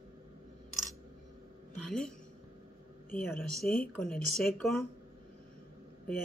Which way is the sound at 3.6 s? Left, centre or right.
Left.